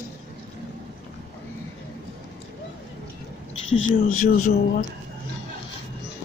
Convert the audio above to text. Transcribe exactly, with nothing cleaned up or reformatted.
Two zero zero zero one.